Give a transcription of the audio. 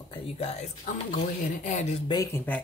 Okay, you guys, I'm going to go ahead and add this bacon back.